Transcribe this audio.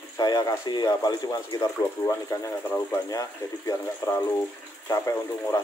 Saya kasih ya paling cuma sekitar 20-an, ikannya nggak terlalu banyak, jadi biar nggak terlalu capek untuk nguras.